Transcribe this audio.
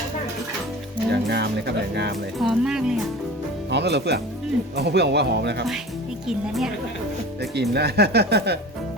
อย่างงามเลยครับอย่างงามเลย หอมมากเลยอ่ะ หอมแล้วเหรอเฟื่อง อืม เอาเฟื่องบอกว่าหอมนะครับ โอ้ยได้กลิ่นแล้วเนี่ย ได้กินแล้ว